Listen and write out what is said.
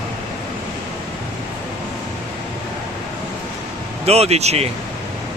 12.